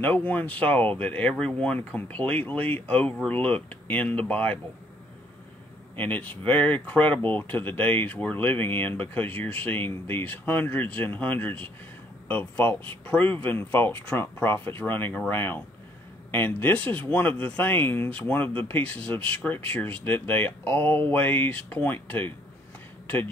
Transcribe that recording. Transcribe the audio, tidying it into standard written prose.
No one saw, that everyone completely overlooked in the Bible. And it's very credible to the days we're living in, because you're seeing these hundreds and hundreds of proven false Trump prophets running around. And this is one of the things, one of the pieces of scriptures that they always point to. To